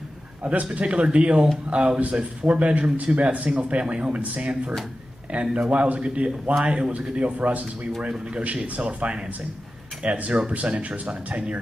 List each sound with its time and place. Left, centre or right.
0.4 s speech: right